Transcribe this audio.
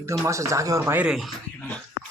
एकदम असं जागेवर बाहेर आहे.